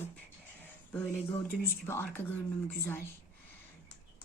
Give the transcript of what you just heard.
Böyle gördüğünüz gibi arka görünümü güzel.